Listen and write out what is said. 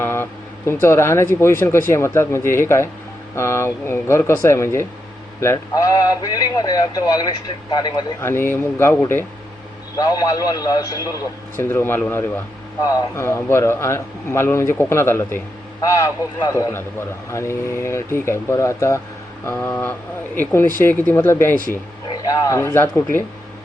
तुमचं राहण्याची पोझिशन कशी आहे, मतलब म्हणजे हे काय घर कसं आहे, म्हणजे फ्लॅट? बिल्डिंग मध्ये आमच्या वागळे स्ट्रीट ठाणेमध्ये. आणि मग गाव कुठे? गाव मालवणला, सिंधुदुर्ग. सिंधुदुर्ग, मालवण. अरे वा. हा. बरं, मालवण म्हणजे कोकणात आलं ते? हा, कोकणात. कोकणात, बरं. आणि ठीक आहे, बरं. आता 1900 किती मतलब 82? हा. आणि जात कुठली?